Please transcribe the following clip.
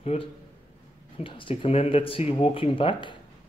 Good. Fantastic. And then let's see walking back.